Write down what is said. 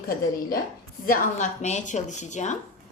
Kadarıyla size anlatmaya çalışacağım.